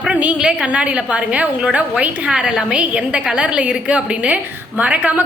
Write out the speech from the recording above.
அப்புறம் நீங்களே கண்ணாடியில் பாருங்க, உங்களோட ஒயிட் ஹேர் எல்லாமே எந்த கலர்ல இருக்கு அப்படின்னு மறக்காம.